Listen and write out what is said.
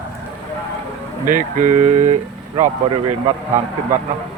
นี่คือรอบบริเวณวัดทางขึ้นวัดเนาะ